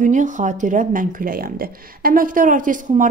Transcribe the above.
Günü xatirə mən küləyəmdir. Əməkdar artist Xumar.